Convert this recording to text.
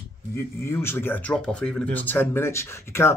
You usually get a drop off, even if it's 10 minutes. You can't.